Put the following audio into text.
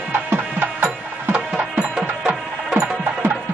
(no speech)